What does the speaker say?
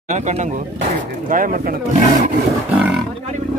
ಕಣ್ಣಂಗು ಗಾಯ ಮಾಡ್ಕೊಂಡು.